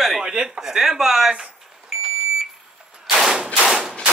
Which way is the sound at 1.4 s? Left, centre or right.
Centre.